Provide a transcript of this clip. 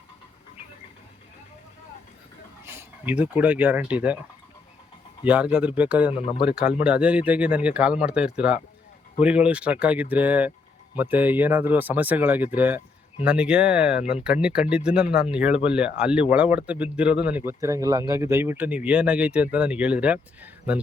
ಇದು ಕೂಡ ಗ್ಯಾರಂಟಿ ಇದೆ. ಯಾರಿಗಾದ್ರೂ ಬೇಕಾದರೆ ನನ್ನ ನಂಬರಿಗೆ ಕಾಲ್ ಮಾಡಿ. ಅದೇ ರೀತಿಯಾಗಿ ನನಗೆ ಕಾಲ್ ಮಾಡ್ತಾ ಇರ್ತೀರಾ, ಕುರಿಗಳು ಸ್ಟ್ರಕ್ ಆಗಿದ್ದರೆ ಮತ್ತು ಏನಾದರೂ ಸಮಸ್ಯೆಗಳಾಗಿದ್ದರೆ ನನಗೆ ನನ್ನ ಕಣ್ಣಿಗೆ ಕಂಡಿದ್ದನ್ನು ನಾನು ಹೇಳಬಲ್ಲೆ. ಅಲ್ಲಿ ಒಳ ಹೊಡೆತ ಬಿದ್ದಿರೋದು ನನಗೆ ಗೊತ್ತಿರೋಂಗಿಲ್ಲ. ಹಂಗಾಗಿ ದಯವಿಟ್ಟು ನೀವು ಏನಾಗೈತೆ ಅಂತ ನನಗೆ ಹೇಳಿದರೆ ನನ್ನ.